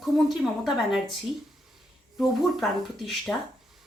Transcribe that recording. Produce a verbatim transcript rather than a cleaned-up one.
মুখ্যমন্ত্রী মমতা ব্যানার্জি প্রভুর প্রাণ প্রতিষ্ঠা।